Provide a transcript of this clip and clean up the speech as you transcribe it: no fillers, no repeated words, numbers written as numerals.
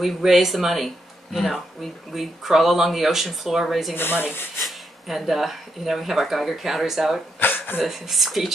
We raise the money, you know, we crawl along the ocean floor raising the money. And, you know, we have our Geiger counters out, the speech.